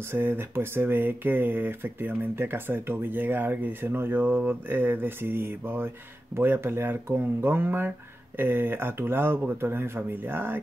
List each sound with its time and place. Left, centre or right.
0.1 s speech: right